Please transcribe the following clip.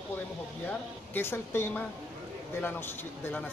Podemos obviar, que es el tema de la.